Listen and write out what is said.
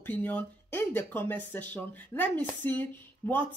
Opinion in the comment section. Let me see what.